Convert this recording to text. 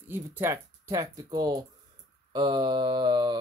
Evatac Tactical.